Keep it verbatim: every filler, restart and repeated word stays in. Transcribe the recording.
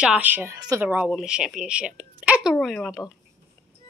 Sasha for the Raw Women's Championship at the Royal Rumble.